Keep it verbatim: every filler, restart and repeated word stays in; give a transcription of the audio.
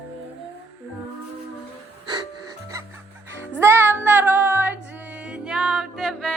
З днем народження тебе!